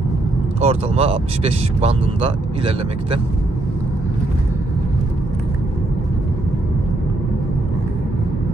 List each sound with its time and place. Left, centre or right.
0.6 s speech: centre